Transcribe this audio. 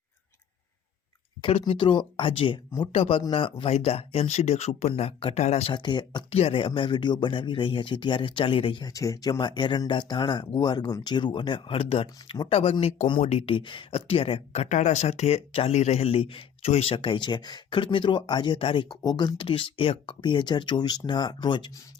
ખેડૂત મિત્રો, આજે મોટાભાગના વાયદા એનસીડેક્સ ઉપરના ઘટાડા સાથે અત્યારે અમે આ વિડીયો બનાવી રહ્યા છીએ ત્યારે ચાલી રહ્યા છે, જેમાં એરંડા, ધાણા, ગુવારગમ, જીરું અને હળદર મોટાભાગની કોમોડિટી અત્યારે ઘટાડા સાથે ચાલી રહેલી જોઈ શકાય છે. ખેડૂત મિત્રો, આજે તારીખ 29/1/2024ના રોજ.